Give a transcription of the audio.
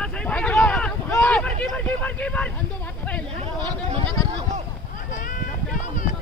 Keeper keeper keeper.